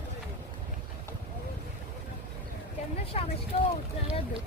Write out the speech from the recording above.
কেমনে সামনে।